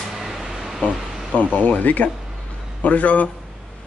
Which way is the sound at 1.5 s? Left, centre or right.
Left.